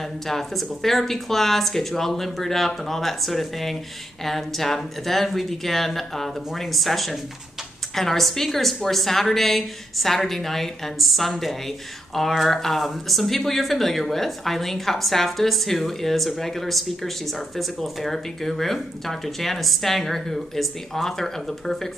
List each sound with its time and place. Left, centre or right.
0.0 s a woman's voice: centre